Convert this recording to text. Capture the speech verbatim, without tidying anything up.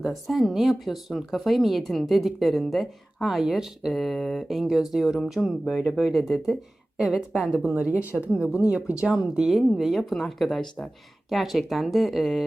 Da sen ne yapıyorsun, kafayı mı yedin dediklerinde hayır, e, en gözde yorumcum böyle böyle dedi. Evet, ben de bunları yaşadım ve bunu yapacağım deyin ve yapın arkadaşlar. Gerçekten de e,